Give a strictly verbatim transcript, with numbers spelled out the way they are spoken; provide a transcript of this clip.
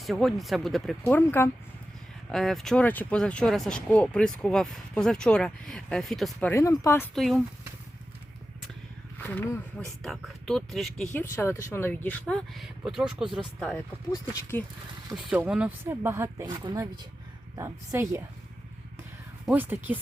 Сьогодні це буде прикормка. Е, Вчора чи позавчора Сашко прискував, позавчора е, фітоспорином пастою. Тому ось так. Тут трішки гірше, але теж воно відійшла, потрошку зростає. Капусточки, ось воно все багатенько, навіть там все є. Ось такі.